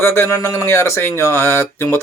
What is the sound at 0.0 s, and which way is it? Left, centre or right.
Speech, left.